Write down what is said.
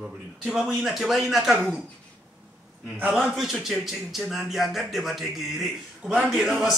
Tebabulina, tebalina kalulu. Abantu ekyo kyenandyagadde bategeere, kubanga era.